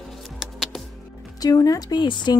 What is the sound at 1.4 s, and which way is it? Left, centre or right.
Speech, left.